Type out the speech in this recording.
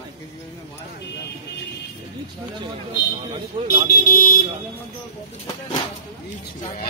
কিছু।